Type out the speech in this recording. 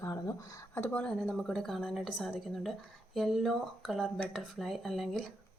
കാണുന്നു. അതുപോലെ തന്നെ നമുക്കിവിടെ കാണാനായിട്ട് സാധിക്കുന്നുണ്ട് yellow colour butterfly അല്ലെങ്കിൽ.